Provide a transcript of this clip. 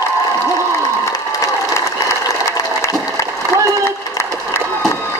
Wait a minute.